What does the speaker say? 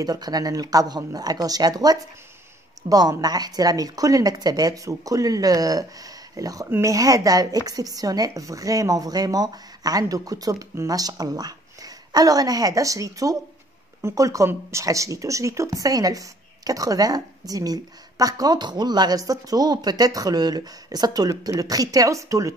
درك رانا نلقاوهم à gauche à droite. Bon، مع احترامي لكل المكتبات وكل، mais هذا exceptionnel، vraiment vraiment عنده كتب ما شاء الله. Alors أنا هذا شريته، نقول لكم شحال شريته، شريته ب 90,000، 90,000. Par contre والله غير صدتو peut-être صدتو le prix تاعو، صدتو le.